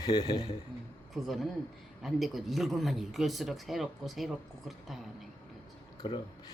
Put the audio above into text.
그거는 안 되고 읽으면 읽을수록 새롭고 새롭고 그렇다 내가 그러지. 그럼.